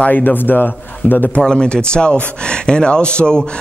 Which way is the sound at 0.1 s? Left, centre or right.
Left.